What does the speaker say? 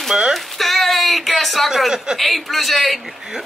Maar 2 kerstzakken! 1 plus 1!